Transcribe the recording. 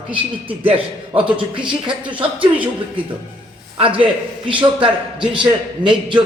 কৃষিভিত্তিক দেশ, অথচ কৃষিক্ষেত্রে সবচেয়ে বেশি উপেক্ষিত। আজকে কৃষক তার জিনিসের ন্যায্য।